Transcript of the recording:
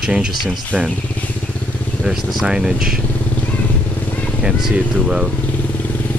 Changes since then. There's the signage. Can't see it too well.